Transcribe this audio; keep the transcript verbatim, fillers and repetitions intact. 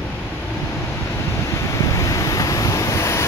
(no speech)